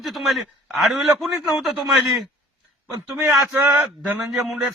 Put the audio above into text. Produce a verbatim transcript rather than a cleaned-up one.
तुम्हाला, आडवीला कुणीच नव्हतं तुम्हाला. पण तुम्ही असं धनंजय मुंडे.